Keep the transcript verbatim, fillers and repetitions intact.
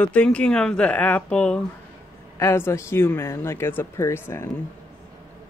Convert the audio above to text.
So thinking of the apple as a human, like as a person.